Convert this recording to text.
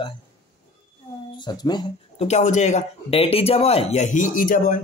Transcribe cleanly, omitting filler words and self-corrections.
है, सच में है, तो क्या हो जाएगा? That is a boy या he is a boy.